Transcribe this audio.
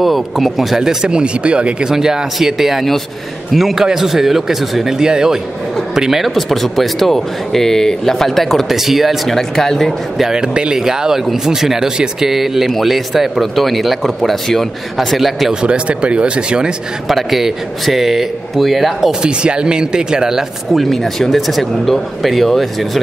Como concejal de este municipio de Ibagué, que son ya 7 años, nunca había sucedido lo que sucedió en el día de hoy. Primero, pues por supuesto, la falta de cortesía del señor alcalde de haber delegado a algún funcionario, si es que le molesta de pronto venir a la corporación a hacer la clausura de este periodo de sesiones, para que se pudiera oficialmente declarar la culminación de este segundo periodo de sesiones.